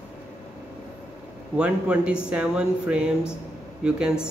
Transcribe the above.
127 frames you can